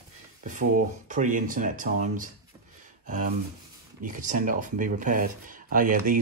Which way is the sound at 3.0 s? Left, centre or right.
Centre.